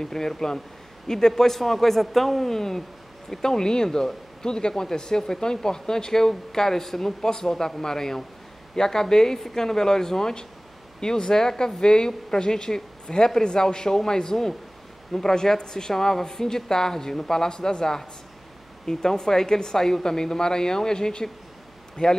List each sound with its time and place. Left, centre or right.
0.0 s speech: centre